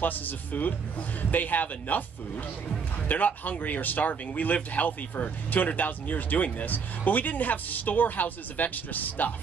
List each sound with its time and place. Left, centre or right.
0.0 s speech: left
3.1 s speech: left